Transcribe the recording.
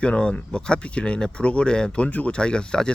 뭐 카피킬러 프로그램 돈 주고 자기가 싸제.